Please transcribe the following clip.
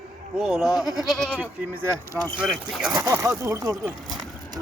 Bu oğlağı çiftliğimize transfer ettik. Dur dur dur.